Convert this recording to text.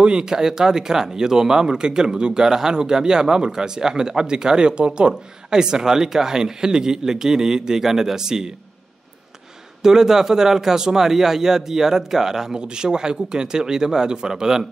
Ay qaadi karaan, iyadoo maamulka Galmudug, gaar ahaan hogaamiyaha maamulkaasi Axmed Cabdi Kaariye Qoorqoor, aysan raalli ka ahayn xilligii la geynayay deegaanadaasi. Dowladda federaalka Soomaaliya ayaa diyaarad gaar ah Muqdisho waxay ku keentay ciidamo aada u fara badan.